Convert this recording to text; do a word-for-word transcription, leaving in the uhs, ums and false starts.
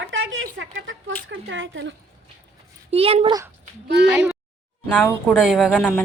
ಒಟ್ಟಾಗಿ ಸಖತ್ತಾಗಿ ಪೋಸ್ ಕೊಡ್ತಾಳೆ ಆಯ್ತಾನು. ಏನ್ ಬಿಡು. ನಾವು ಕೂಡ ಇವಾಗ ನಮ್ಮ.